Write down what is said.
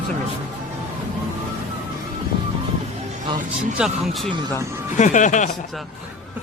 아, 진짜 강추입니다. 진짜.